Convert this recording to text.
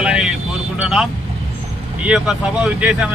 కోరుకుంటున్నాం. ఈ యొక్క సభ ఉద్దేశం.